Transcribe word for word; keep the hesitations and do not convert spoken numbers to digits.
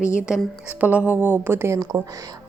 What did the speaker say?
Приїде з пологового будинку.